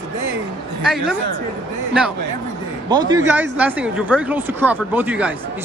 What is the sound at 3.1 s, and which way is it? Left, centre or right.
Speech, centre.